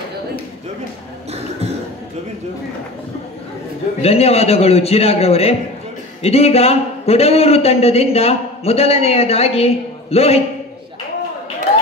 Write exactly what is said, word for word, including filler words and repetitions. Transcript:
ಧನ್ಯವಾದಗಳು ಚಿರಾಗ್ ರವರೇ. ಇದೀಗ ಕೊಡವೂರು ತಂಡದಿಂದ ಮೊದಲನೆಯದಾಗಿ ಲೋಹಿತ್.